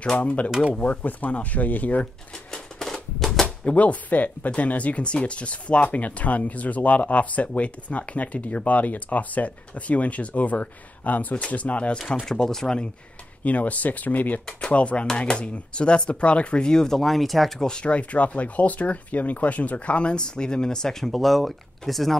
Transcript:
Drum, but it will work with one. I'll show you here. It will fit, but then as you can see, it's just flopping a ton because there's a lot of offset weight that's not connected to your body. It's offset a few inches over, so it's just not as comfortable as running, you know, a 6 or maybe a 12 round magazine. So that's the product review of the Laimi Tactical Strife Drop Leg Holster. If you have any questions or comments, leave them in the section below. This is not